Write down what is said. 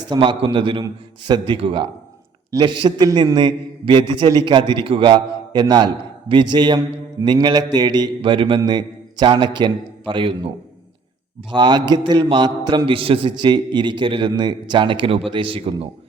കരസ്ഥമാക്കുന്നതിനും ശ്രദ്ധിക്കുക. ലക്ഷ്യത്തിൽ നിന്ന് വ്യതിചലിക്കാതിരിക്കുക. എന്നാൽ വിജയം നിങ്ങളെ തേടി വരുമെന്ന് ചാണക്യൻ പറയുന്നു. ഭാഗ്യത്തിൽ മാത്രം വിശ്വസിച്ച് ഇരിക്കരുതെന്ന് ചാണക്യൻ ഉപദേശിക്കുന്നു.